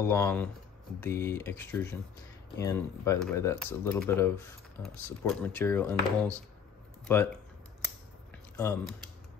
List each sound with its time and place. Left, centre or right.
0.0 s speech: centre
8.5 s speech: centre